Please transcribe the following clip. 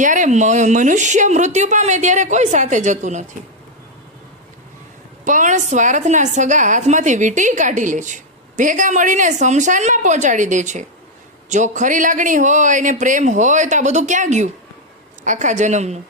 જ્યારે મનુષ્ય મૃત્યુ પામે ત્યારે કોઈ સાથે જતું નથી, પણ સ્વાર્થના સગા હાથમાંથી વીંટી કાઢી લે છે, ભેગા મળીને સ્મશાનમાં પહોંચાડી દે છે. જો ખરી લાગણી હોય ને પ્રેમ હોય તો આ બધું ક્યાં ગયું આખા જન્મનું?